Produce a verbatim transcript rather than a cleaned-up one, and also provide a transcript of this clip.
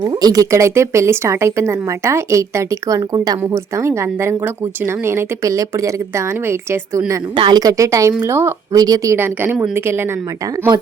ఇంక ఇక్కడైతే పెళ్లి స్టార్ట్ అయిపోయింది అనమాట. ఎయిట్ థర్టీకి అనుకుంటా ముహూర్తం. ఇంక అందరం కూడా కూర్చున్నాం. నేనైతే పెళ్లి ఎప్పుడు జరుగుద్దా అని వెయిట్ చేస్తున్నాను. తాళి కట్టే టైంలో వీడియో తీయడానికని ముందుకెళ్ళాను అనమాట.